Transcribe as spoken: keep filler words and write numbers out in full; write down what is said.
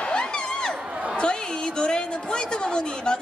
저희 이 노래에는 포인트 부분이 많은.